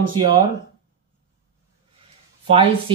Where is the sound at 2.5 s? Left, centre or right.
Centre.